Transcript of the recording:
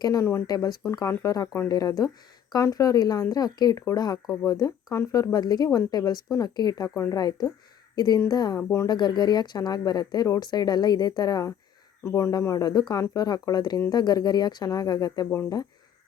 ನಾನು 1 table spoon cornflour ಹಾಕ್ಕೊಂಡಿರೋದು. Cornflour ಇಲ್ಲ ಅಂದರೆ ಅಕ್ಕಿ ಹಿಟ್ಟು ಕೂಡ ಹಾಕ್ಕೋಬೋದು. ಕಾರ್ನ್ಫ್ಲೋರ್ ಬದಲಿಗೆ 1 ಟೇಬಲ್ ಸ್ಪೂನ್ ಅಕ್ಕಿ ಹಿಟ್ಟು ಹಾಕ್ಕೊಂಡ್ರೆ ಆಯಿತು. ಇದರಿಂದ ಬೋಂಡ ಗರ್ಗರಿಯಾಗಿ ಚೆನ್ನಾಗಿ ಬರುತ್ತೆ. ರೋಡ್ ಸೈಡೆಲ್ಲ ಇದೇ ಥರ ಬೋಂಡ ಮಾಡೋದು. ಕಾರ್ನ್ಫ್ಲೋರ್ ಹಾಕ್ಕೊಳ್ಳೋದ್ರಿಂದ ಗರ್ಗರಿಯಾಗಿ ಚೆನ್ನಾಗಾಗತ್ತೆ ಬೋಂಡ.